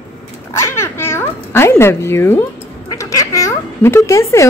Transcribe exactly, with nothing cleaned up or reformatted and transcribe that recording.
I love you. Mithu कैसे हो?